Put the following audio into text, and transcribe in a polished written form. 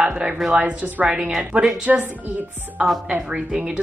That I've realized just writing it, but it just eats up everything. It just